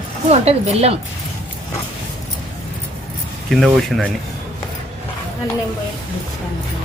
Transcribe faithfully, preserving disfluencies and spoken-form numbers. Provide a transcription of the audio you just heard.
అంటే బెల్లం. కింద పోసిందాన్ని. అన్నం పోయి.